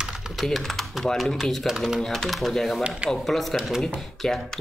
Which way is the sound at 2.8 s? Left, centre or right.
Centre.